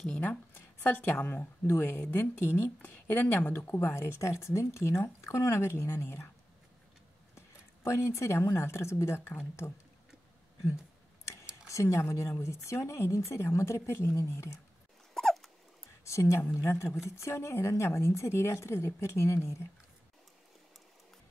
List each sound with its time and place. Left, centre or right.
0.1 s a woman's voice: left
7.3 s speech: left
11.2 s a woman's voice: left
15.1 s dog: centre
16.1 s a woman's voice: left